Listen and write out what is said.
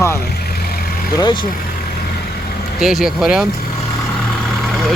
До речі, теж як варіант.